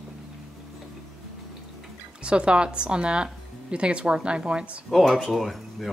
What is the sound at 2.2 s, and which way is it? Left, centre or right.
Speech, right.